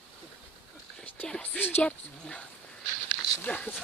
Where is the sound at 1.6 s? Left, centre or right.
Left.